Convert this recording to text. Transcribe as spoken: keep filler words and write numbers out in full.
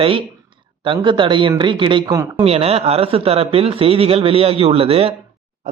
தங்கு தடையின்றி கிடைக்கும் என அரசு தரப்பில் செய்திகள் வெளியாகியுள்ளது.